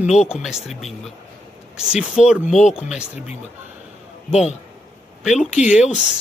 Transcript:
Com o Mestre Bimba, que se formou com o Mestre Bimba. Bom, pelo que eu